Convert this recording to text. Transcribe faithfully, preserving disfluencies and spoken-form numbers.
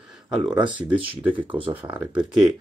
Allora si decide che cosa fare, perché.